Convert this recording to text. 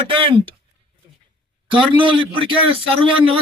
కర్నూలు ఇప్పటికే సర్వనాశనం.